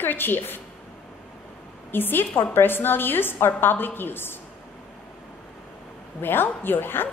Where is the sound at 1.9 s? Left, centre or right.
Left.